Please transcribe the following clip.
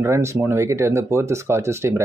Runs 3 wicket இருந்து Perth Scorchers team.